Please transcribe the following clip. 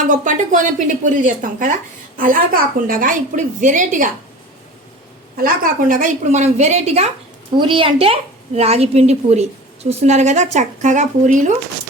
గొప్ప అంటే గోధుమ పిండి పూరీలు చేస్తాం కదా. అలా కాకుండా ఇప్పుడు మనం వెరైటీగా పూరి అంటే రాగి పిండి పూరి చూస్తున్నారు కదా, చక్కగా పూరీలు.